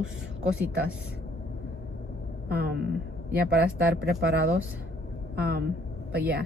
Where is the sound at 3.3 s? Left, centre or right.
Right.